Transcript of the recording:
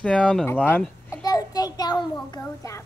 Down and line. I don't think that one will go that.